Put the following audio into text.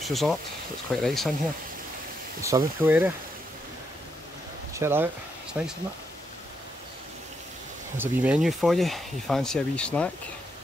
Resort. Looks quite nice in here. The swimming pool area. Check that out. It's nice, isn't it? There's a wee menu for you. You fancy a wee snack?